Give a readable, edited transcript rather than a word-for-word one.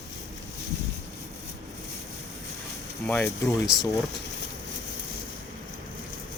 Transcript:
Має другий сорт.